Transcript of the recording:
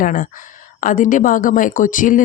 ആണ്. അതിന്റെ ഭാഗമായി കൊച്ചിയിൽ.